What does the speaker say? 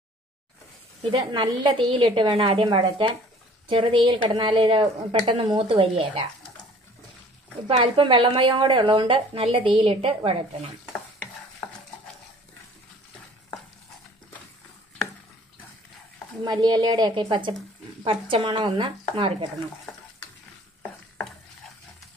ഇത് നല്ല തീയിലിട്ട് വേണം ആദ്യം വഴറ്റാൻ. ചെറു തീയിൽ കിടന്നാൽ ഇത് പെട്ടെന്ന് മൂത്ത് വരികയില്ല. ഇപ്പം അല്പം വെള്ളമയം കൂടെ ഉള്ളതുകൊണ്ട് നല്ല തീയിലിട്ട് വഴറ്റണം. മല്ലിയിലയുടെയൊക്കെ പച്ചമണം ഒന്ന് മാറിക്കിട്ടണം.